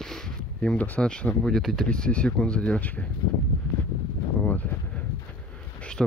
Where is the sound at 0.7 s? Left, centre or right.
Centre.